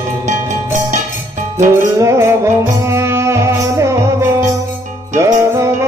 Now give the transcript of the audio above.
ଦୁର୍ଲଭ ମାନବ ଜନମ।